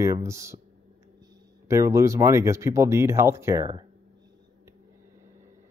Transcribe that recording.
They would lose money because people need health care.